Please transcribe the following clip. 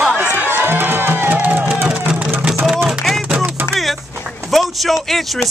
Policies. So on April 5th, vote your interest.